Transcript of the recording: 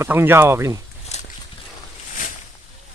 Bertanggung jawab ini.